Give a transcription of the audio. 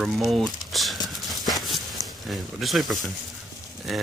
Remote. And just wait, Brooklyn.